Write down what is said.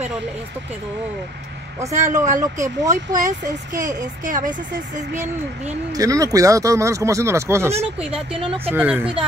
Pero esto quedó, o sea, a lo que voy pues es que a veces es bien, bien. Tiene uno cuidado de todas maneras cómo haciendo las cosas. Tiene uno cuidado, tiene uno que tener cuidado.